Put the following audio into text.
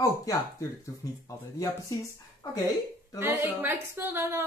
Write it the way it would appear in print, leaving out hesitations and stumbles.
Oh, ja, tuurlijk. Het hoeft niet altijd. Ja, precies. Oké. Dat was wel. Maar ik speel dan.